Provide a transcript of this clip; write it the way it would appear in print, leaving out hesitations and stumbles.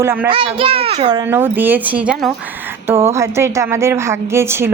আমরা ঠাকুরের চরণেও দিয়েছি জানো তো, হয়তো এটা আমাদের ভাগ্যে ছিল।